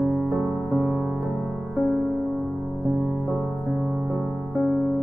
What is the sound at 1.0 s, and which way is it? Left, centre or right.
Music, centre.